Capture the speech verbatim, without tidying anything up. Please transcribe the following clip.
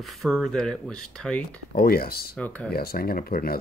Prefer that it was tight? Oh yes. Okay. Yes, I'm gonna put another.